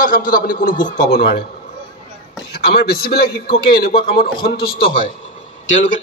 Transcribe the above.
কামটোত আপুনি কোনো সুখ পাব নোৱাৰে। আমাৰ বেছিবিলাক শিক্ষকে এনেকুৱা কামত অসন্তুষ্ট হয়। তেওঁলোকে।